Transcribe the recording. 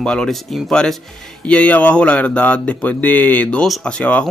Valores impares. Y ahí abajo, la verdad, después de 2 hacia abajo.